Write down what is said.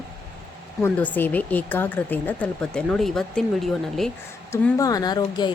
ಒಂದು ಸೇವೆ ಏಕಾಗ್ರತೆಯಿಂದ ತಲುಪುತ್ತೆ. ನೋಡಿ, ಇವತ್ತಿನ ವಿಡಿಯೋನಲ್ಲಿ ತುಂಬ ಅನಾರೋಗ್ಯ.